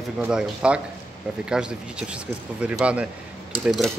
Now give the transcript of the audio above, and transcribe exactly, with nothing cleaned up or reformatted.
Wyglądają tak. Prawie każdy, widzicie, wszystko jest powyrywane. Tutaj brakuje.